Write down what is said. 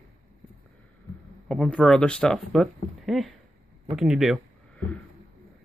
Hoping for other stuff, but what can you do?